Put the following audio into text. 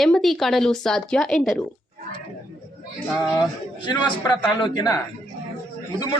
ನೆಮ್ಮದಿ ಕಾಣಲು ಸಾಧ್ಯ ಎಂದರು. ಶ್ರೀನಿವಾಸಪುರ ತಾಲೂಕಿನ ಮುದುಮುಡು.